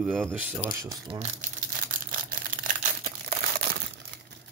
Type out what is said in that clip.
The other Celestial Storm.